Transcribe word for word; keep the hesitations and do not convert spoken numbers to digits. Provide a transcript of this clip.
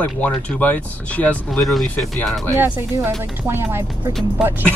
Like one or two bites. She has literally fifty on her leg. Yes, I do. I have like twenty on my freaking butt cheek.